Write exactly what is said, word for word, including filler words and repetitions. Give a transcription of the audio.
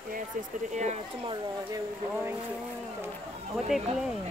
Yes, yesterday. Yeah, tomorrow they will be going to. What they playing?